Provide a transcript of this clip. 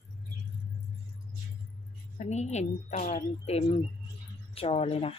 วันนี้เห็นตอนเต็ม จอเลยนะคะ